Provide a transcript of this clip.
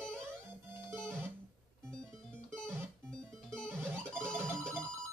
(no speech)